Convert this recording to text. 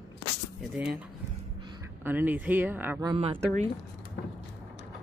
And then underneath here, I run my 3.